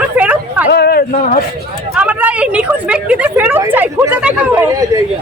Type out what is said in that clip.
ফেরত পাই। আমরা এই নিখোঁজ ব্যক্তিদের ফেরত চাই, খুঁজে দেখাবো।